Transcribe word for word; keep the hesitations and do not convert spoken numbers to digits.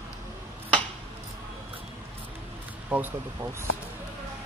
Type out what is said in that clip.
Pause कर दो, pause.